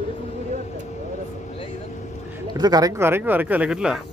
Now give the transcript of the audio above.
എടുത്ത് കറക്കും കറക്കും കറക്കും, അല്ലേ കിട്ടില്ല.